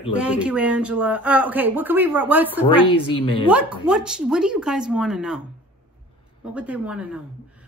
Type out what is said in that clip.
Thank you, Angela. Okay, what can we? What's the crazy man? What do you guys want to know? What would they want to know?